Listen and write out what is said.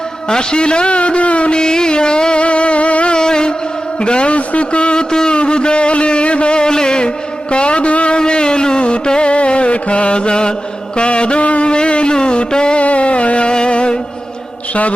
আসিলা দুনিয়ায়। গাউস কুতুব দলে দলে কদমে লুটায়, খাজার কদমে লুটায়। সব।